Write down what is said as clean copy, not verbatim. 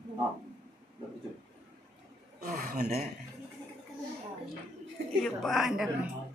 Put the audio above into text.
ആ, പിടിച്ചോ. എന്റെ. അയ്യപ്പാ, എന്റെ അമ്മേ.